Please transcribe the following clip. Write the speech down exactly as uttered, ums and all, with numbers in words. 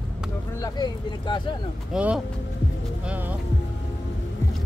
Sobrang laki, hindi nagkasya, no? Oo. Oo.